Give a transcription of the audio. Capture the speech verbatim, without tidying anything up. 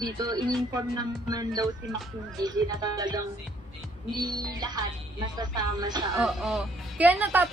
Dito, in-inform naman daw si Maxine G G na talagang hindi lahat masasama sa ano. Oo. Kaya.